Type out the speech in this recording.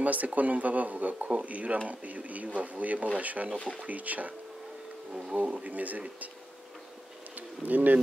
Maze ko numva bavuga ko iyo ubavuyemo bashobora no kukwica, ubu bimeze biti? Nyine.